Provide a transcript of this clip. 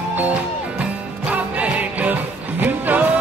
I beg you, you know.